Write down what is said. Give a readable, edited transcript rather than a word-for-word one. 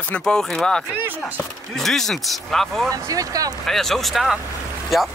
Even een poging wagen. 1000. 1000. Klaar voor? Ja, zie wat je kan. Ga je zo staan? Ja.